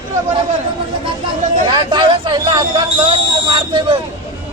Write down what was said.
या डाव्या साईडला हात घातलं की मारतोय बघ.